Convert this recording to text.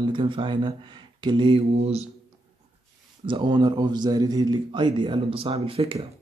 اللي تنفع هنا Clay was the owner of the red-headed idea، قال له انت صاحب الفكرة.